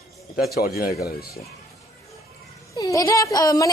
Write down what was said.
এটা হচ্ছে original colour এসছে। এটা মানে।